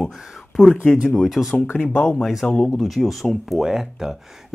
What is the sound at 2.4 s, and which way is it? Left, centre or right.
Speech, centre.